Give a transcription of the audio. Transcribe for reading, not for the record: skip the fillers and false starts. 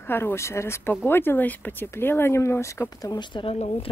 Хорошая, распогодилась, потеплело немножко, потому что рано утром.